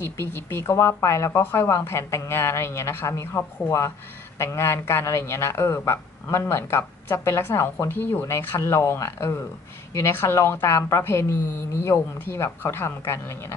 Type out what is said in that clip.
กี่ปีกี่ปีก็ว่าไปแล้วก็ค่อยวางแผนแต่งงานอะไรอย่างเงี้ยนะคะ มีครอบครัวแต่งงานกันอะไรอย่างเงี้ยนะเออแบบมันเหมือนกับจะเป็นลักษณะของคนที่อยู่ในครรลองอ่ะเอออยู่ในครรลองตามประเพณีนิยมที่แบบเขาทำกันอะไรอย่างเงี้ยนะ